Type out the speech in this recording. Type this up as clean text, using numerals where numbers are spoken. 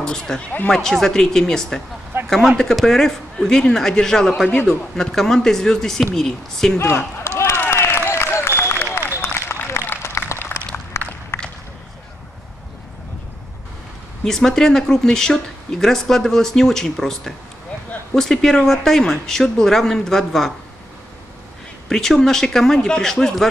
Августа в матче за третье место команда КПРФ уверенно одержала победу над командой «Звезды Сибири» 7-2. Несмотря на крупный счет, игра складывалась не очень просто. После первого тайма счет был равным 2-2. Причем нашей команде пришлось дважды